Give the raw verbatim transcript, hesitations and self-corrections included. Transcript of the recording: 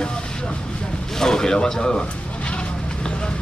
啊，无起来我食好啊。